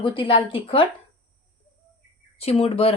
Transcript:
घरगुती लाल तिखट, चिमूटभर.